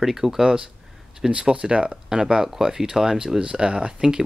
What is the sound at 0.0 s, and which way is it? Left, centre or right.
Speech, centre.